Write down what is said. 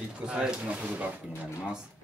ビッグサイズのフルバッグになります。